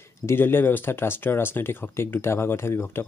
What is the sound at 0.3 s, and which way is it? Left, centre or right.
Speech, left.